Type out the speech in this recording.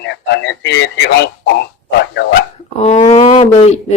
เนี่ยตอนนี้ที่ของผมเปิดดูอ่ะ อ๋อเบอร์